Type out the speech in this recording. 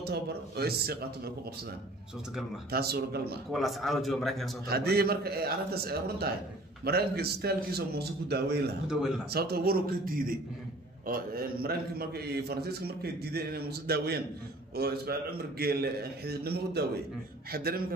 Tababaro oo SSC Khaatumo ay ku qabsadaan. Suurtagal maaha. Taas suuragal maaha. Kuwa Laascaanood jooga Maraykanka soo tababaray. Haddii marka ay arrintaas ay run tahay, Maraykanka isbitaalkiisa Muuse ku daaweyn lahaa. Ku daweyn lahaa. Sababtoo warow ka diiday oo Maraykanka marka iyo Faransiiska markay diideen inay Muuse daaweeyaan oo Ismaaciil Cumar Geele xididnimo u daaweeyey, waxay dareemi.